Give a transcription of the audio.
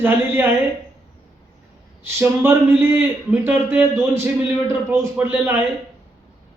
झालेली आहे. 100 मिलीमीटर ते 200 मिलीमीटर पाऊस पडलेला आहे.